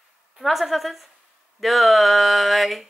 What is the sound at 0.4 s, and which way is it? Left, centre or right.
A woman's voice, centre.